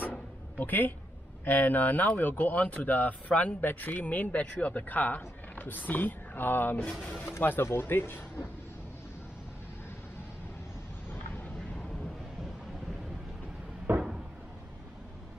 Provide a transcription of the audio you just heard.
Okay, and now we'll go on to the front battery, main battery of the car, to see what's the voltage.